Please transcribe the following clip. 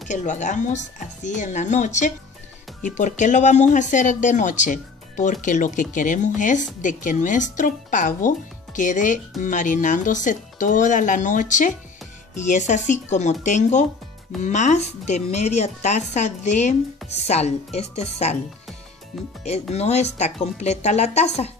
Que lo hagamos así en la noche. ¿Y por qué lo vamos a hacer de noche? Porque lo que queremos es de que nuestro pavo quede marinándose toda la noche. Y es así como tengo más de media taza de sal. Este sal no está completa la taza.